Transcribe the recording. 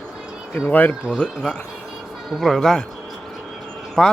இது ஒயர் போகுது. அதான் சூப்பராக இருக்குதா?